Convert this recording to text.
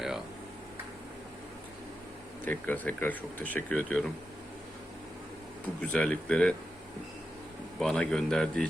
Ya. Tekrar tekrar çok teşekkür ediyorum. Bu güzellikleri bana gönderdiği.